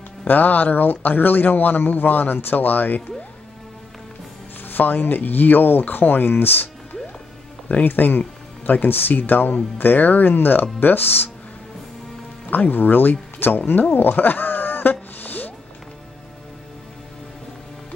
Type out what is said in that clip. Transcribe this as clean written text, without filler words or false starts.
Ah, I really don't want to move on until I find ye ol' coins. Is there anything I can see down there in the abyss? I really don't know.